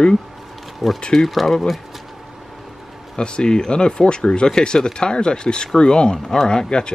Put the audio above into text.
Or two probably. I see, oh no, four screws. Okay, so the tires actually screw on. All right, gotcha.